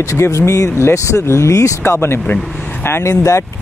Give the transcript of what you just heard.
Which gives me least carbon imprint, and in that